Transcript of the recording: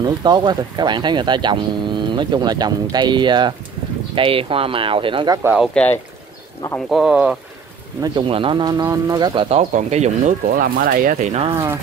Nước tốt á, thì các bạn thấy người ta trồng, nói chung là trồng cây hoa màu thì nó rất là ok, nó không có, nói chung là nó rất là tốt. Còn cái vùng nước của Lâm ở đây á, thì nó.